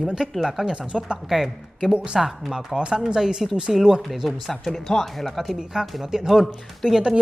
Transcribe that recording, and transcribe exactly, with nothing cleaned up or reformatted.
Vẫn thích là các nhà sản xuất tặng kèm cái bộ sạc mà có sẵn dây xê hai xê luôn để dùng sạc cho điện thoại hay là các thiết bị khác thì nó tiện hơn. Tuy nhiên tất nhiên.